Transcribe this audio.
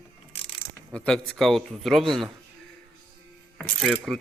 Отак цікаво тут зроблено. Якщо я кручу.